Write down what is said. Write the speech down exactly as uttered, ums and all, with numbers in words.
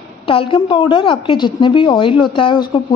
Talcum powder आपके जितने भी ऑयल होता है उसको।